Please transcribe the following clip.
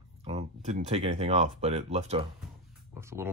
Well, it didn't take anything off, but it left a little